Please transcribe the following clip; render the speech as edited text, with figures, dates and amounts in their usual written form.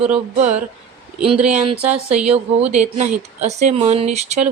बरोबर इंद्रियांचा संयोग होऊ देत नाहीत. असे मन निश्चल.